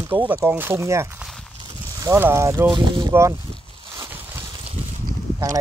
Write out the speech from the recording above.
Cứu bà con phun nha. Đó là Ridomil Gold. Thằng này.